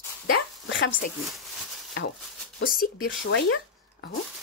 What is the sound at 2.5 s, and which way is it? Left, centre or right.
Speech, left.